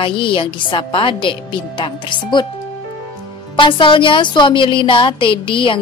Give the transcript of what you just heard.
Bayi yang disapa Dek Bintang tersebut. Pasalnya, suami Lina, Teddy, yang